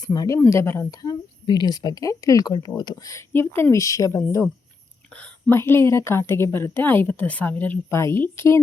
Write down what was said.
ಮಾಡಿ ಮುಂದೆ ಬರುವಂತಹ ವೀಡಿಯೋಸ್ ಬಗ್ಗೆ ತಿಳ್ಕೊಳ್ಬೋದು. ಇವತ್ತಿನ ವಿಷಯ ಬಂದು, ಮಹಿಳೆಯರ ಖಾತೆಗೆ ಬರುತ್ತೆ 50,000 ರೂಪಾಯಿ. ಕೇಂದ್ರ.